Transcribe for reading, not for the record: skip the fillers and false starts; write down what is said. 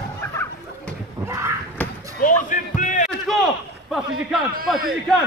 Ball's in play. Let's go! Fast as you can, fast as you can.